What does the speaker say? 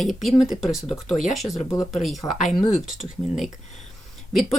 Є підмет і присудок. Хто я, що зробила, переїхала. I moved to Хмільник.